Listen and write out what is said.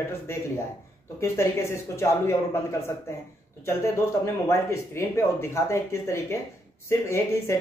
देख लिया है, तो किस तरीके से इसको चालू या और बंद कर सकते हैं। तो चलते हैं दोस्त अपने मोबाइल की स्क्रीन पे और दिखाते हैं किस तरीके सिर्फ एक ही।